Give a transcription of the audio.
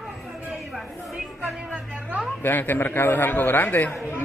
Vean, este mercado es algo grande.